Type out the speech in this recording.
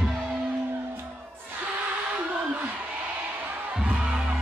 Time on my.